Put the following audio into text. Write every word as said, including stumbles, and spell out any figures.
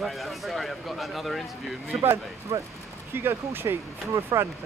Sorry, I've got another interview immediately. Sir Brad, Sir Brad, Hugo call sheet from a friend.